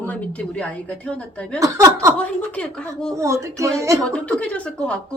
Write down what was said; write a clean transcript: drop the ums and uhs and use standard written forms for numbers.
엄마 밑에 우리 아이가 태어났다면 더 행복해하고 어머, 어떡해. 더 똑똑해졌을 것 같고.